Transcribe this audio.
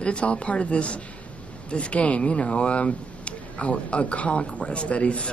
But it's all part of this game, you know, a conquest that he's